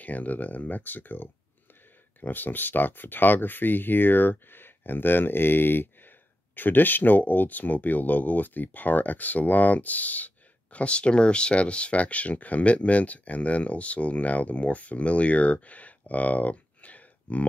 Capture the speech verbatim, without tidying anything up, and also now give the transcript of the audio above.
Canada and Mexico. Kind of some stock photography here, and then a traditional Oldsmobile logo with the Par Excellence, customer satisfaction commitment, and then also now the more familiar uh,